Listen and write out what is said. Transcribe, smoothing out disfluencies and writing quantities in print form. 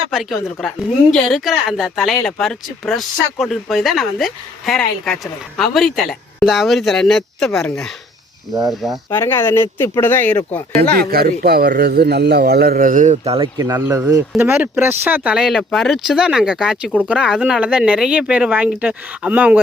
பறிக்க வந்திருக்கிறோம். இங்கே இருக்கிற அந்த தலையில பறித்து ஃப்ரெஷ்ஷாக கொண்டுட்டு போய் தான் நான் வந்து ஹேர் ஆயில் காய்ச்சறது. அவரி தலை, இந்த அவரி தலை நெத்து பாருங்க. பாருங்க, அதை நெத்து இப்படி தான் இருக்கும். முடி கருப்பா வர்றது, நல்லா வளர்றது, தலைக்கு நல்லது. இந்த மாதிரி ஃப்ரெஷ்ஷாக தலையில் பறித்து தான் நாங்கள் காய்ச்சி கொடுக்குறோம். அதனால தான் நிறைய பேர் வாங்கிட்டு அம்மா உங்கள்